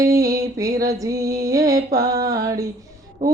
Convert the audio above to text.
પીરજીએ પાડી.